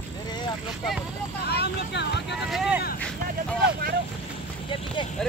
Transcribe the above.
अरे हम लोग का, हम लोग क्या और क्या।